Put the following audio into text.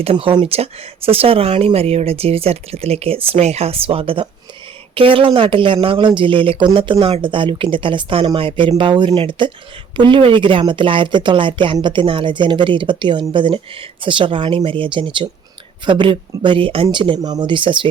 ജീവിതം ഹോമിച്ച സിസ്റ്റർ റാണി മരിയയുടെ ജീവചരിത്രത്തിലേക്ക് സ്നേഹ സ്വാഗതം. കേരള നാട്ടിലെ എറണാകുളം ജില്ലയിലെ കുന്നത്തുനാട് താലൂക്കിന്റെ തലസ്ഥാനമായ പെരുമ്പാവൂരിനടുത്ത് പുല്ലുവഴി ഗ്രാമത്തിൽ 1954 ജനുവരി 29-ന് സിസ്റ്റർ റാണി മരിയ ജനിച്ചു. ഫെബ്രുവരി 5-ന് മാമോദീസ.